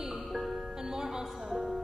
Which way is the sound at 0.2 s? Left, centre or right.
Centre.